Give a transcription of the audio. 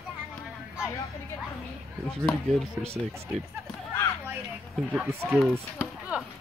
It's pretty good for 6, dude. You get the skills.